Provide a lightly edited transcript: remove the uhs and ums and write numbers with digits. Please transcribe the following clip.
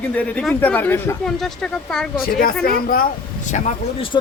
কিন্তু এটা কিনতে পারবেন না। 250 টাকা পার গজ। সেটা আজকে আমরা শ্যামা ক্লথ স্টোর।